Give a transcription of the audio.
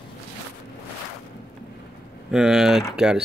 Got a